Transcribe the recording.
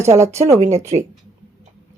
চালাচ্ছেন অভিনেত্রী।